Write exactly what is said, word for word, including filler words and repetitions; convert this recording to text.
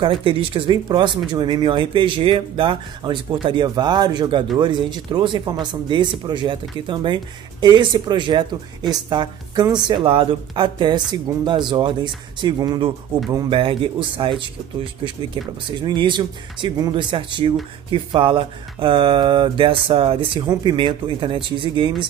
Características bem próximas de um M M O R P G, tá? Onde suportaria vários jogadores. A gente trouxe a informação desse projeto aqui também. Esse projeto está cancelado até segundo as ordens, segundo o Bloomberg, o site que eu, tô, que eu expliquei para vocês no início, segundo esse artigo que fala uh, dessa, desse rompimento entre a NetEase Games.